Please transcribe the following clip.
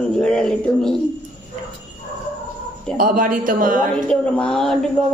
জোড়ালে তুমি। অবারিত মাঠ। অবারিত মাঠ।